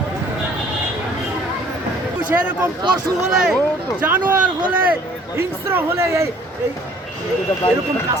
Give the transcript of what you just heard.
সেরকম পশু হলে, জানোয়ার হলে, হিংস্র হলে এই এরকম কাজ।